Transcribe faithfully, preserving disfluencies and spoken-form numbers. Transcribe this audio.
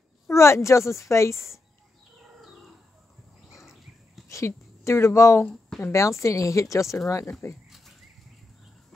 Right in Justin's face. She threw the ball and bounced it, and he hit Justin right in the face.